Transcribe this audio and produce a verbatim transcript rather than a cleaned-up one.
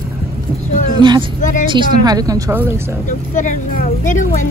So You have to teach them how to control themselves. The feathers are little and